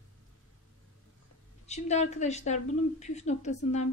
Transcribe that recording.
Şimdi arkadaşlar bunun püf noktasından